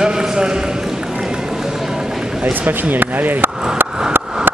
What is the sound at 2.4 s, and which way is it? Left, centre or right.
Speech, right.